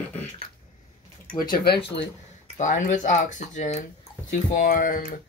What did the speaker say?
Which eventually bind with oxygen to form